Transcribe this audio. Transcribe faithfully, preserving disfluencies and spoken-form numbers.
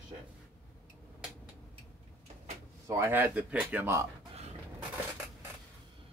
Shit. So I had to pick him up.